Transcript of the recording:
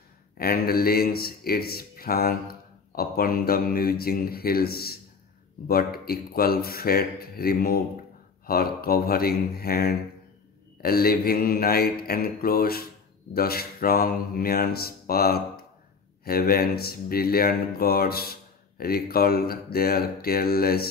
and leans its flank upon the musing hills. But equal fate removed her covering hand. A living night enclosed the strong man's path. Heaven's brilliant gods recalled their careless.